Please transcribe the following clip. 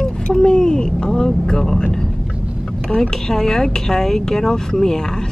For me. Oh God. Okay, okay, get off me ass.